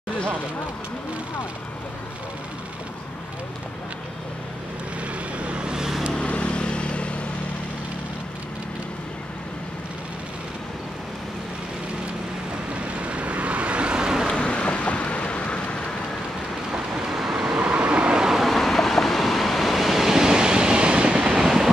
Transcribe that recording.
日号。